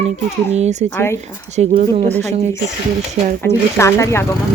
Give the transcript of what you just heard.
অনেক কিছু নিয়ে এসেছে, সেগুলো তোমাদের সঙ্গে একটু একটু করে শেয়ার করবো। তাড়াতাড়ি আগমন।